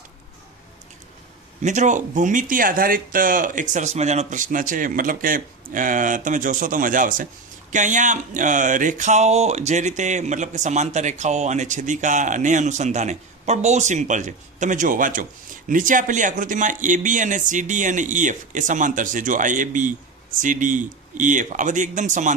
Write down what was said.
મિત્રો, ભૂમિતિ આધારિત એક સરસ મજાનો પ્રશ્ન છે. મતલબ કે તમે જોશો તો મજા આવશે કે અહીંયા રેખાઓ જે રીતે, મતલબ કે સમાંતર રેખાઓ અને છેદિકાને અનુસંધાને પણ બહુ સિમ્પલ છે. તમે જો વાંચો, નીચે આપેલી આકૃતિમાં એબી અને સીડી અને ઈએફ એ સમાંતર છે. જો આ એબી, સીડી, ઈએફ આ બધી એકદમ સમાંતર.